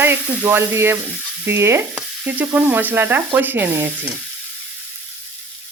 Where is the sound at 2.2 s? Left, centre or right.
Right.